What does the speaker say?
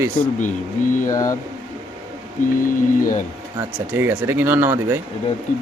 20 BRPEL। আচ্ছা ঠিক আছে, এটা কি নর না মাদি ভাই? এটা।